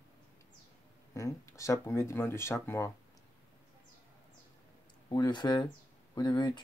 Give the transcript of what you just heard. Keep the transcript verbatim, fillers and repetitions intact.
Hmm? Chaque premier dimanche de chaque mois. Pour le faire, vous devez